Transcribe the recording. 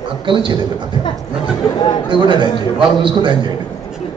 అక్కలు చెల్లెలు అంతే. ఇది కూడా డ్యాన్స్ చేయండి, వాళ్ళు చూసుకుని డ్యాన్స్ చేయండి.